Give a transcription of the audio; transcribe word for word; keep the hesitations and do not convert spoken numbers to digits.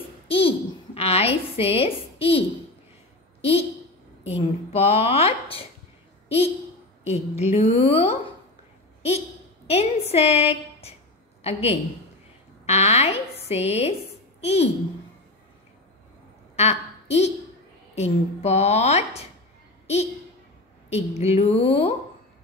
E. I says E. E. Inkpot. E. Igloo. E. Insect. Again, I says E. A E. Inkpot. E. Igloo.